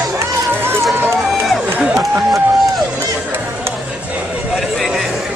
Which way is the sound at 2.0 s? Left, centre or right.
Centre.